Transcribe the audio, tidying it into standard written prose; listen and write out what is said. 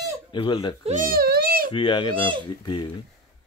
E kwè l t ap kriye. Kriye a gentan peye wi.